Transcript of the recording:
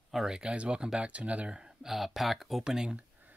Alright guys, welcome back to another pack opening.